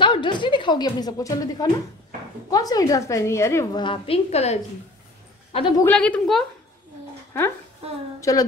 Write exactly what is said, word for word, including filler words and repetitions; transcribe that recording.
Dress नहीं दिखाओगी अपनी सबको? चलो दिखाना, कौन सी ड्रेस पहनी है? अरे वाह, पिंक कलर की। हाँ तो भूख लगी तुमको? हाँ चलो।